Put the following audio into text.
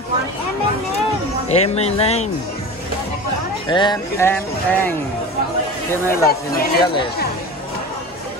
M&M. M&M. M&M. Tiene las iniciales.